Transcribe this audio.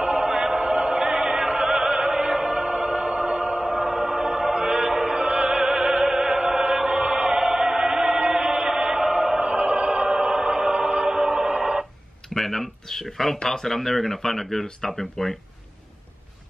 Man, if I don't pause it, I'm never gonna find a good stopping point.